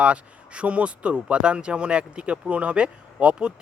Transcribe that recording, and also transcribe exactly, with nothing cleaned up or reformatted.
সমস্ত উপাদান যেমন একদিকে পূরণ হবে, অপর।